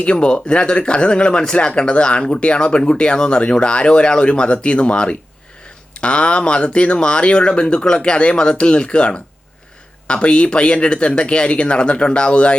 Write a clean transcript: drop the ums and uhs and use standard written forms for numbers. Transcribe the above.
ക്കുമ്പോൾ ഇതിനകത്തൊരു കഥ നിങ്ങൾ മനസ്സിലാക്കേണ്ടത്, ആൺകുട്ടിയാണോ പെൺകുട്ടിയാണോ എന്ന് അറിഞ്ഞുകൂടാ. ആരോ ഒരാൾ ഒരു മതത്തിൽ നിന്ന് മാറി, ആ മതത്തിൽ നിന്ന് മാറിയവരുടെ ബന്ധുക്കളൊക്കെ അതേ മതത്തിൽ നിൽക്കുകയാണ്. അപ്പോൾ ഈ പയ്യൻ്റെ അടുത്ത് എന്തൊക്കെയായിരിക്കും നടന്നിട്ടുണ്ടാവുക.